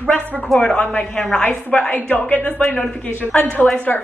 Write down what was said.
Press record on my camera. I swear I don't get this many notifications until I start